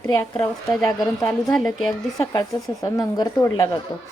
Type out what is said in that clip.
रात्री 11 वाजता जागरण चालू झालं की अगदी सकाळचाच असा नंगर तोडला जातो.